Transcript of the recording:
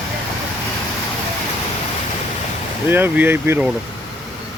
ایہہ ہے VIP road.